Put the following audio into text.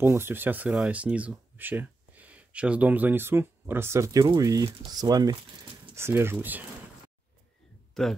Полностью вся сырая снизу вообще. Сейчас дом занесу, рассортирую и с вами свяжусь. Так,